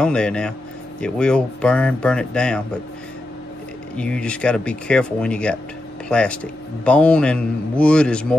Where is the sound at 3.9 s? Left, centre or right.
Centre.